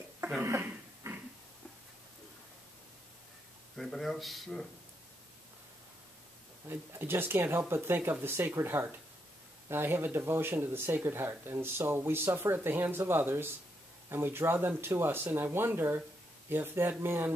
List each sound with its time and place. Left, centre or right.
0.2 s a sound: right
3.7 s speech: centre
6.7 s speech: right